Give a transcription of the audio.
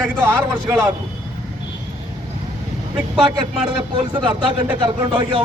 ಆಗಿದ್ದು 6 ವರ್ಷಗಳಾದವು. ಪಿಕ್ ಪಾಕೆಟ್ ಮಾಡಿದ್ರೆ ಪೊಲೀಸರು ಅರ್ಧ ಗಂಟೆ ಕರ್ಕೊಂಡು ಹೋಗಿ.